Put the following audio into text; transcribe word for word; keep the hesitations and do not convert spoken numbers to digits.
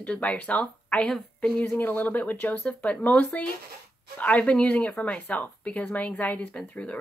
Just by yourself. I have been using it a little bit with Joseph, but mostly I've been using it for myself because my anxiety's been through the